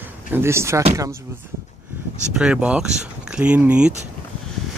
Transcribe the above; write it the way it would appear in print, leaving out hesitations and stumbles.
And this truck comes with spray box, clean, neat.